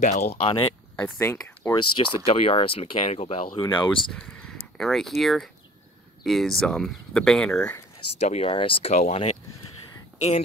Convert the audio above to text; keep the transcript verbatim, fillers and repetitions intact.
Bell on it, I think. Or it's just a W R S mechanical bell, who knows. And right here is um, the banner. It's W R S Co on it. And